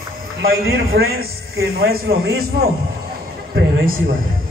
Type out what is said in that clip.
My dear friends, que no es lo mismo, pero es igual.